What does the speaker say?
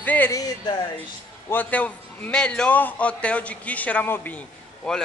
Veredas, o hotel, melhor hotel de Quixeramobim. Olha